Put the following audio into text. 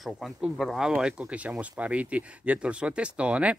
Quanto bravo, ecco che siamo spariti dietro il suo testone.